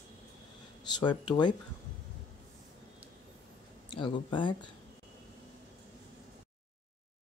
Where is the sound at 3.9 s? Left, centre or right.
Centre.